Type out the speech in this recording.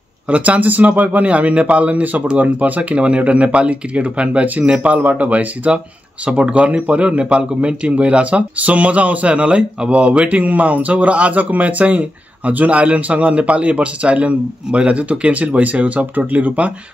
र चान्सेस नपाए पनि हामी नेपाललाई नै सपोर्ट गर्नुपर्छ, किनभने एउटा नेपाली क्रिकेट फ्यान भएपछि नेपालबाट भएपछि त सपोर्ट गर्नै पर्यो। नेपालको मेन टिम गइरहेछ, सो मजा आउँछ हेर्नलाई। अब वेटिङमा हुन्छ। र आजको म्याच चाहिँ जुन आयरल्यान्डसँग नेपाल ए भर्सेस आयरल्यान्ड भइरहेको थियो त्यो क्यान्सल भइसकेको छ टोटली रूपमा।